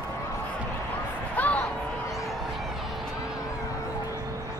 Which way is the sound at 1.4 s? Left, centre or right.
Centre.